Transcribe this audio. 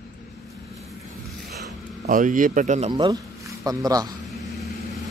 और ये pattern number 15।